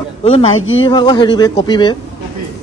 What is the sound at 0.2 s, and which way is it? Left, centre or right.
Speech, centre.